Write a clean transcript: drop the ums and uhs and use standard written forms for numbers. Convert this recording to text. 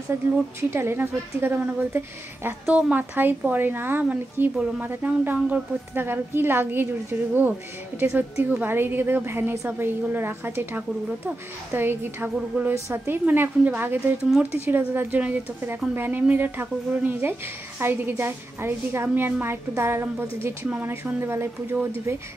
লুট ছিটালে না সত্যি কথা মানে বলতে এত মাথায় পড়ে না, মানে কি বলবো, মাথায় টাং টাং করে পড়তে থাকে আর কি লাগিয়ে জোরে জোরে গো, এটা সত্যি খুব। আর এইদিকে দেখো ভ্যানে সব এইগুলো রাখা আছে ঠাকুরগুলো, তো তো এই ঠাকুরগুলোর সাথেই মানে এখন যে আগে তো একটু মূর্তি ছিল তো তার জন্য যেত, এখন ভ্যানে এমনি ঠাকুরগুলো নিয়ে যায় আর এইদিকে যায়। আর এইদিকে আমি আর মা একটু দাঁড়ালাম, বলতে জেঠিমা মানে সন্ধেবেলায় পুজোও দিবে।